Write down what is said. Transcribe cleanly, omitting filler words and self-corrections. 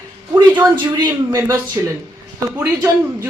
20 জন জুরি members ছিলেন। তো 20 জন।